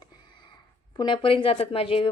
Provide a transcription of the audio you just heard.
पुण्यापर्यंत जातात माझे.